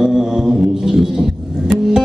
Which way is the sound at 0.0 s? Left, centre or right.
Centre.